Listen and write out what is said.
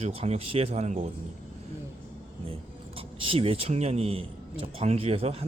광역시에서 하는 거거든요. 네. 네. 시외 청년이 네. 광주에서 한.